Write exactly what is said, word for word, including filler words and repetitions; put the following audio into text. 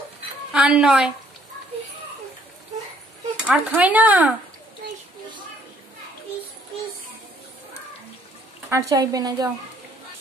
আর নয়, আর খায় না, আর চাইবে না, যাও।